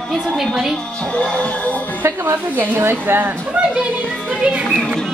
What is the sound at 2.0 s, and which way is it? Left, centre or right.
Speech, right.